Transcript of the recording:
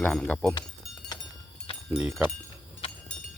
แล้วนะครับผม นี่ครับ